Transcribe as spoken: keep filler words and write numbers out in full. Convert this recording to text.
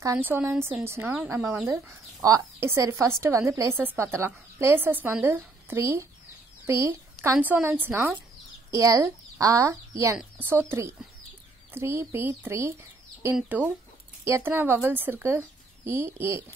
Consonants இருந்துச்சுன்னா நம்ம வந்து சரி ஃபஸ்ட்டு வந்து பிளேசஸ் பார்த்துடலாம். பிளேசஸ் வந்து three B, கன்சோனன்ஸ்னால் L A N, so three three P three into எத்தனை வவல்ஸ் இருக்குது? இ ஏ.